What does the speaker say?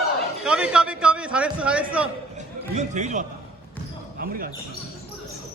까비 까비 까비. 잘했어 잘했어. 이건 되게 좋았다. 마무리가 아쉽다.